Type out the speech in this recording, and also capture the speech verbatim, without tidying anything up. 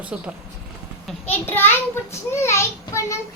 Super. என் drawing பிடிச்சின்னு like பண்ணுங்க.